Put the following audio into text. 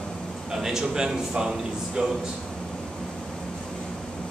An Ethiopian who found his goat.